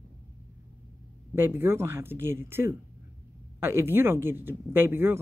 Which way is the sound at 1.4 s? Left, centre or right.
Centre.